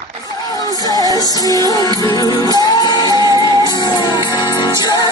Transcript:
Roses will bloom.